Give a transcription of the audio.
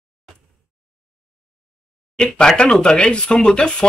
एक पैटर्न होता है जिसको हम बोलते हैं।